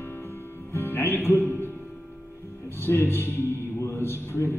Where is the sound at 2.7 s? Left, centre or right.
Left.